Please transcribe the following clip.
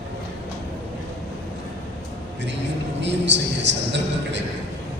பெரிய புண்ணியம் செய்ய சந்தர்ப்பம் கிடைக்கும்.